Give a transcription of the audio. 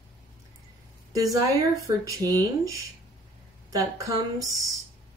Desire for change that comes